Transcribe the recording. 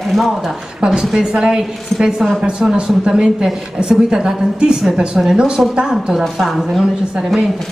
Moda. Quando si pensa a lei si pensa a una persona assolutamente seguita da tantissime persone, non soltanto da fans, non necessariamente.